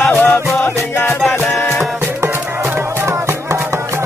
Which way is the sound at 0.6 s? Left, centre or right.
Left.